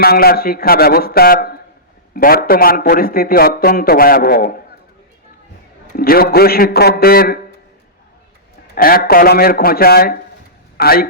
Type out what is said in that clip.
বাংলার শিক্ষা ব্যবস্থার বর্তমান পরিস্থিতি অত্যন্ত ভয়াবহ। যোগ্য শিক্ষকদের এক কলমের খোঁচায় হাই।